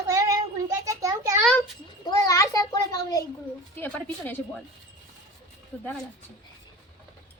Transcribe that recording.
ঘুমতে কেমন কেমন তোমার লাল শাক করে খাবো এইগুলো। তুই এবারে পিছনে এসে বল, তো দেখা যাচ্ছে।